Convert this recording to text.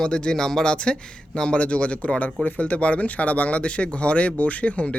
আমাদের যে নাম্বার আছে, নাম্বারে যোগাযোগ করে অর্ডার করে ফেলতে পারবেন। সারা বাংলাদেশে ঘরে বসে হোম।